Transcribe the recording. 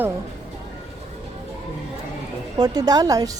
$40.